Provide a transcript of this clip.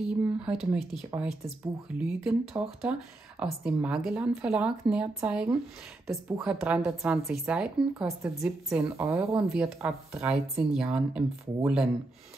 Lieben, heute möchte ich euch das Buch Lügentochter aus dem Magellan Verlag näher zeigen. Das Buch hat 320 Seiten, kostet 17 Euro und wird ab 13 Jahren empfohlen.